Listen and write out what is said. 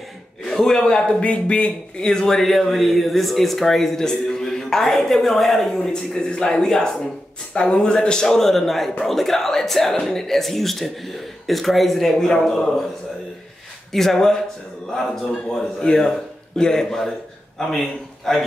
Whoever got the big, big is what it ever is. It's crazy. I hate that we don't have the unity because it's like we got some, like when we was at the show the other night, bro, look at all that talent in it. That's Houston. Yeah. It's crazy that we don't. You say what? There's a lot of dope artists out here. Yeah. Everybody, I mean, I